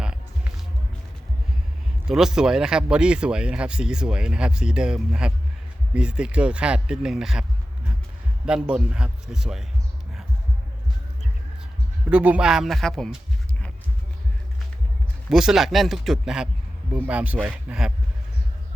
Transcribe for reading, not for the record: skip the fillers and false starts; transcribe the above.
ตัวรถสวยนะครับ body สวยนะครับ สีสวยนะครับ สีเดิมนะครับ มีสติกเกอร์คาดนิดนึงนะครับ ด้านบนนะครับสวยๆนะครับ ดู boom arm นะครับผมครับ บูสลักแน่นทุกจุดนะครับ boom arm สวยนะครับ